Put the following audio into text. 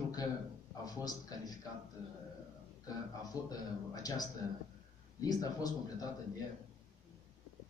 Că a fost calificat, că această listă a fost completată de